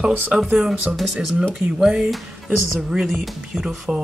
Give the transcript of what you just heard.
Posts of them. So this is Milkyway. This is a really beautiful